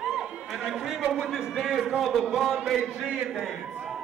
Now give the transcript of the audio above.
And I came up with this dance called the Von Beijing dance.